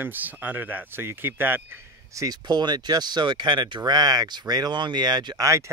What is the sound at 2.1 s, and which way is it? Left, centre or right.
Speech, right.